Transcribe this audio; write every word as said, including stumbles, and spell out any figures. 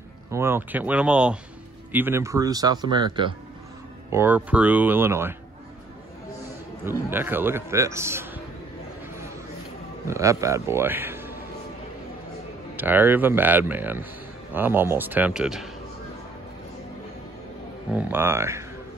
Well, can't win them all, even in Peru, South America, or Peru, Illinois. Ooh, NECA, look at this. Look at that bad boy. Diary of a Madman. I'm almost tempted. Oh my.